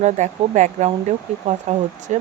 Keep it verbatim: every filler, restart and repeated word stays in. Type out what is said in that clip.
দেখো ব্যাকগ্রাউন্ডেও কি কথা হচ্ছে।